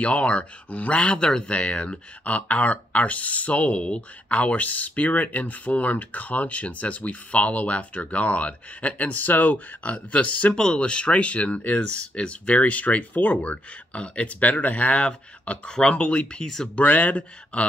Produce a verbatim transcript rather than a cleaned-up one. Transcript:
are rather than uh, our, our soul, our spirit-informed conscience as we follow after God. And, and so uh, the simple illustration is, is very straightforward. Uh, it's better to have a crumbly piece of bread uh,